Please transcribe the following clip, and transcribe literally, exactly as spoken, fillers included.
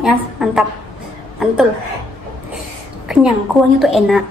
Ya, mantap. Mantul. Kenyang, kuahnya tuh enak.